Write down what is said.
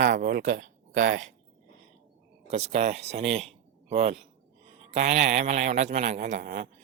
हा बोल, का काय, कसं काय सनी, बोल. काय नाही, मला एवढंच म्हणायचं होतं.